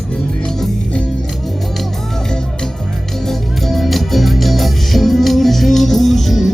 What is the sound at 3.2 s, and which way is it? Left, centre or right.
Music, centre.